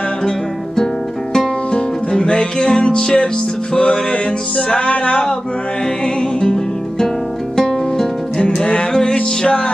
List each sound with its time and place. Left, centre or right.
1.3 s music: centre; by 5.2 s left
6.0 s music: centre